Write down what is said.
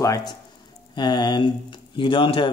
Flight, and you don't have